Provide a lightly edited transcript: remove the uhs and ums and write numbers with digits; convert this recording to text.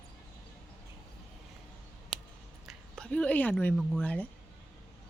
ဘာဖြစ်လို့အိပ်ရာနိုးရင်မငိုတာလဲ။